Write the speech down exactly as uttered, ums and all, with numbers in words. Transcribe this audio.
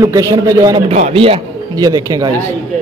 Location पे जो है ना बिठा दिया। ये देखें गाइस।